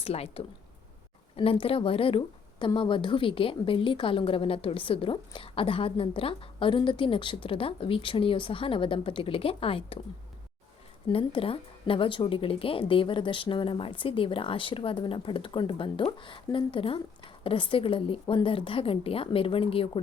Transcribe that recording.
ಲಾಯಿತು. ನಂತರ ವರರು ತಮ್ಮ ವಧುವಿಗೆ ಬೆಳ್ಳಿ ಕಾಲುಂಗುರವನ್ನು ತೊಡಿಸಿದ್ರು. ಅದಾದ ನಂತರ ಅರುಂಧತಿ ನಕ್ಷತ್ರದ ವೀಕ್ಷಣೆಯೂ ಸಹ ನವದಂಪತಿಗಳಿಗೆ ಆಯಿತು. ನಂತರ ನವಜೋಡಿಗಳಿಗೆ ದೇವರ ದರ್ಶನವನ್ನು ಮಾಡಿಸಿ ದೇವರ ಆಶೀರ್ವಾದವನ್ನು ಪಡೆದುಕೊಂಡು ಬಂದು ನಂತರ ರಸ್ತೆಗಳಲ್ಲಿ ಒಂದರ್ಧ ಗಂಟೆಯ ಮೆರವಣಿಗೆಯು ಕೂಡ.